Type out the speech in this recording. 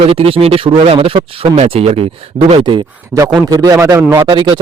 30 মিনিটে শুরু হবে আমাদের সব সব ম্যাচেই আর কি দুবাইতে। যখন ফিরবে আমাদের 9 তারিখে।